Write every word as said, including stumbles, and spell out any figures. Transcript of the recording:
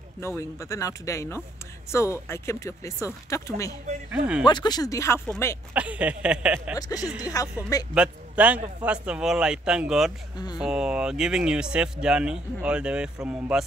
knowing, but then now today I know. So I came to your place. So talk to me. Mm. What questions do you have for me? What questions do you have for me? But thank first of all, I thank God for giving you safe journey all the way from Mombasa.